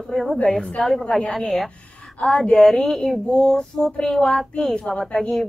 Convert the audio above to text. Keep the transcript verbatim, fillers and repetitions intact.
Ternyata banyak sekali pertanyaannya ya. Uh, dari Ibu Sutriwati, selamat pagi.